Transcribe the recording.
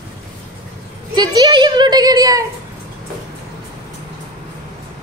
चिज्जी आइए फ्लूटे के लिए।